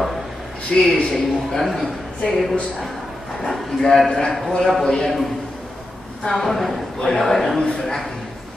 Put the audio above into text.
Sí, seguí buscando. Seguir buscando. Y la de atrás, hola, pues ya no. Ah, bueno. Pues la otra muy frágil.